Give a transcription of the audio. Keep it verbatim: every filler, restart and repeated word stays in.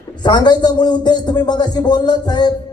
सांगायचा मूळ उद्देश तुम्ही मगाशी बोललात साहेब.